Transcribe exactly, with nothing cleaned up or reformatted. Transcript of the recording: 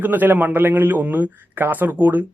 ചില മണ്ഡലങ്ങളിൽ ഒന്ന് കാസർഗോഡ്.